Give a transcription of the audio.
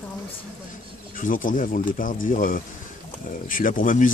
Aussi. Voilà. Je vous entendais avant le départ dire je suis là pour m'amuser.